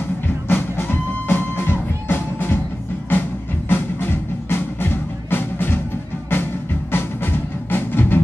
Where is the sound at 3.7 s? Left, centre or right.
Left.